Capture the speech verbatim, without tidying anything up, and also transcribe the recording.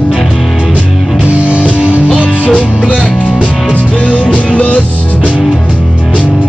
Heart so black, it's filled with lust.